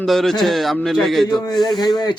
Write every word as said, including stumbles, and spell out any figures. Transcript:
রয়েছে আপনার লেগেই তো। জমিদার খাইবা।